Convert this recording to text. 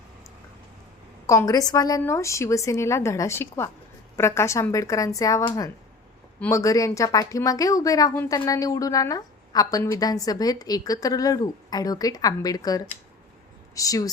काँग्रेसवाल्यांनो, शिवसेनेला धडा शिकवा, प्रकाश आंबेडकरांचे आवाहन. मगर यांच्या पाठीमागे उभे राहून त्यांना निवडून आणा. आपण विधानसभेत एकत्र लढू, ॲडव्होकेट आंबेडकर.